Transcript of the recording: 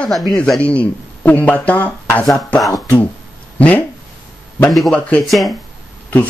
Na bino ezali nini? Combattant aza partout, mais bandeko bachrétien.